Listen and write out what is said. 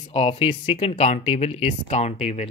Of a second countable is countable.